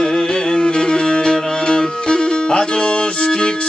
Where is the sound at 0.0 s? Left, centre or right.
Left.